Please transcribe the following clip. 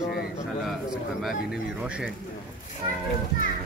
ان شاء الله څه کامیابي نه وي، راشه او.